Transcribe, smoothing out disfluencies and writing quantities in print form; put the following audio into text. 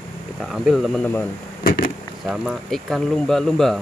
Kita ambil teman-teman. Sama ikan lumba-lumba.